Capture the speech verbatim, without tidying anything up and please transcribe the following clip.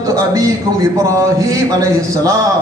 அபீக்கும் இப்ராஹிம் அலைஹிஸ்ஸலாம்.